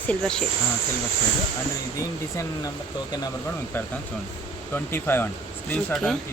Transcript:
Silver shade. Silver shade. And దీని design number, token number కూడా మీకు పెడతాను చూడండి. 25 అండి. Screen shot.